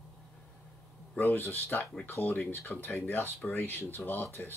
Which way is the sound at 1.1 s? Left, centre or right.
Left.